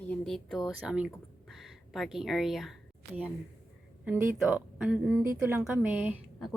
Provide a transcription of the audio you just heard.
Ayan, dito sa aming parking area. Ayan. Nandito lang kami. Ako.